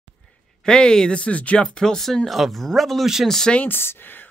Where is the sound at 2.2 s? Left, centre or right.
Centre.